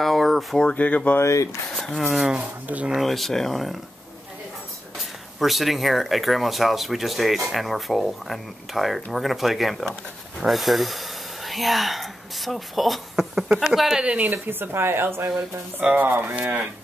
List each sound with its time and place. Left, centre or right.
0.0 s a sound: centre
0.7 s speech: left
1.2 s speech: left
2.0 s speech: centre
2.3 s speech: right
3.0 s speech: centre
5.4 s speech: centre
13.9 s speech: right
14.3 s speech: right
16.0 s speech: right
16.3 s speech: right